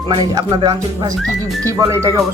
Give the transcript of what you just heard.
মানে আপনাদের আঞ্চলিক ভাষায় কি কি কি বলে এটাকে।